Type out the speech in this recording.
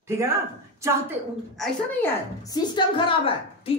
ठीक है ना? चाहते ऐसा नहीं है, सिस्टम खराब है।